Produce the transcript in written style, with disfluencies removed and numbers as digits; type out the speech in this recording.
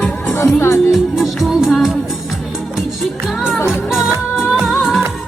Рідна школа, ти чекала нас.